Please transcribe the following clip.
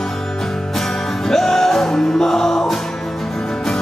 More.